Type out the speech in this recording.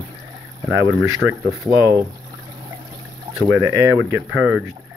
And I would restrict the flow to where the air would get purged.